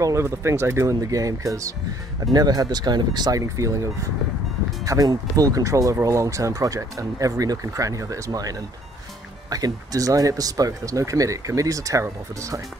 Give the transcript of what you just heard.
Over the things I do in the game, because I've never had this kind of exciting feeling of having full control over a long-term project and every nook and cranny of it is mine, and I can design it bespoke. There's no committee. Committees are terrible for design.